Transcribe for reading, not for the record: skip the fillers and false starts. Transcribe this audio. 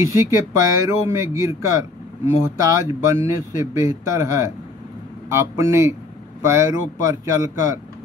किसी के पैरों में गिरकर मोहताज बनने से बेहतर है अपने पैरों पर चलकर।